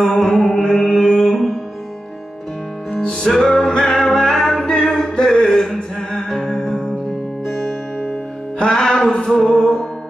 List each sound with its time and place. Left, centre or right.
0.0 s mantra: centre
2.9 s music: centre
8.6 s music: centre
9.1 s a capella: centre